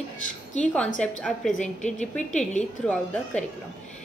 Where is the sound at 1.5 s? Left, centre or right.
Left.